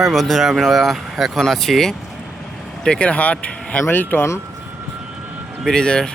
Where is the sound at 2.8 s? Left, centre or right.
Left.